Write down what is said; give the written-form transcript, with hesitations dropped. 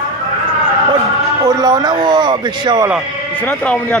और लाओ ना वो रिक्शा वाला, इसना त्रावनिया।